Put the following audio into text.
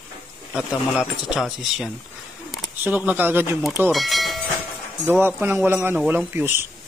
At malapit sa chassis yan. Sunog na kaagad yung motor. Gawa pa ng walang fuse.